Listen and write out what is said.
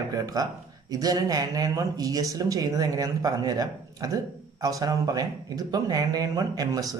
കാൽക്കുലേറ്ററാണ്. ഇത് തന്നെ 991 ESലും ചെയ്യുന്നത് എങ്ങനെയാണെന്ന് പറഞ്ഞുതരാം, അത് അവസാനം പറയാം. ഇതിപ്പം 991 MS.